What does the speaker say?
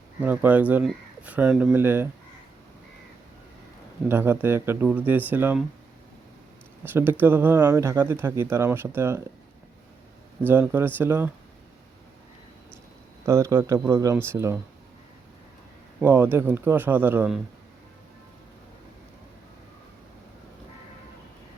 আমরা কয়েকজন ফ্রেন্ড মিলে ঢাকাতে একটা ট্যুর দিয়েছিলাম। আসলে ব্যক্তিগতভাবে আমি ঢাকাতেই থাকি, তারা আমার সাথে জয়েন করেছিল। তাদের কয়েকটা প্রোগ্রাম ছিল। ওয়াও, দেখুন কি অসাধারণ।